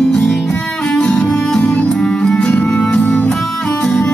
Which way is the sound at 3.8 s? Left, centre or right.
Centre.